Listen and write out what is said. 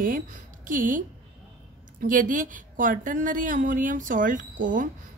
कि यदि quaternary ammonium salt को